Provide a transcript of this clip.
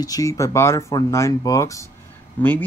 Cheap. I bought it for $9. Maybe.